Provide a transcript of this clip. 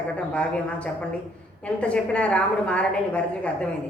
తగ్గటం భావ్యమా చెప్పండి? ఎంత చెప్పినా రాముడు మారడని భరతుడికి అర్థమైంది.